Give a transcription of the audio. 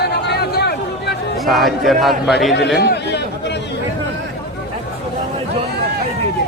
সাহায্যের হাত বাড়িয়ে দিলেন।